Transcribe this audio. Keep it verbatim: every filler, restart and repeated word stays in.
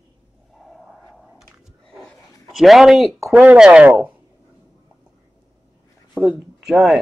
Johnny Cueto for the Giants.